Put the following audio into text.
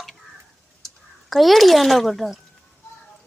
കൈയടിക്കാണ്ടോ കേട്ടോ.